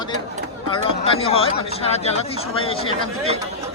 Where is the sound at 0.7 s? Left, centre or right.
Centre.